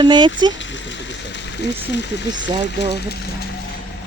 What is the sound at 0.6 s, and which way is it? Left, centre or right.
Speech, left.